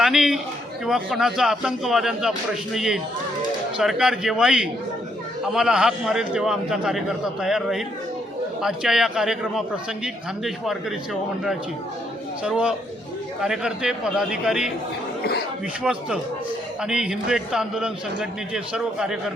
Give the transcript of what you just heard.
आणि किंवा कोणाचा आतंकवाद्यांचा प्रश्न येईल, सरकार जेव्हाही आम्हाला हाक मारेल तेव्हा आमचा कार्यकर्ता तयार राहील. आजच्या या कार्यक्रमाप्रसंगी खानदेश वारकरी सेवा मंडळाचे सर्व कार्यकर्ते, पदाधिकारी, विश्वस्त आणि हिंदू एकता आंदोलन संघटनेचे सर्व कार्यकर्ते.